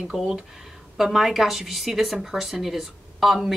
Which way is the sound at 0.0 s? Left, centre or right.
Centre.